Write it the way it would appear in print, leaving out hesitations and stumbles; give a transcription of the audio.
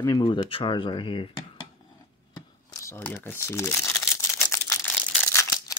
Let me move the Charizard here so y'all can see it.